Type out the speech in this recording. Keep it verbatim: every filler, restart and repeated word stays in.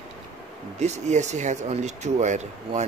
This E S C has only two wire, one.